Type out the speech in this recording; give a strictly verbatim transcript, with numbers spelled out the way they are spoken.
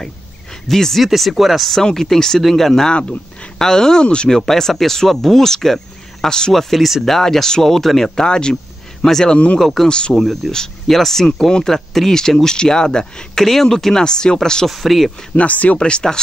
Visita esse coração que tem sido enganado. Há anos, meu Pai, essa pessoa busca a sua felicidade, a sua outra metade, mas ela nunca alcançou, meu Deus. E ela se encontra triste, angustiada, crendo que nasceu para sofrer, nasceu para estar